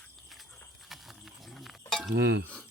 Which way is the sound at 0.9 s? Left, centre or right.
Centre.